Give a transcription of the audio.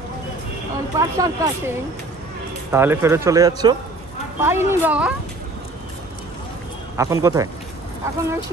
ওই পাশার কাছে। তাহলে ফেরত চলে যাচ্ছ? পারিনি বাবা। এখন কোথায়? এখন ওই।